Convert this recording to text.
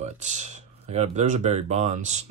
But there's a Barry Bonds.